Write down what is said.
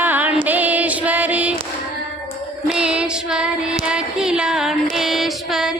Akhilandeshwari Neshwari Akhilandeshwari.